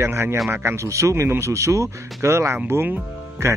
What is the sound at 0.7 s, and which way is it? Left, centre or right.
Speech, right.